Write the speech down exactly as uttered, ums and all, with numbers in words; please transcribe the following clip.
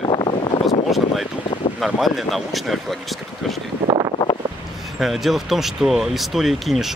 Возможно, найдут нормальное научное археологическое подтверждение. Дело в том, что история Кинеш.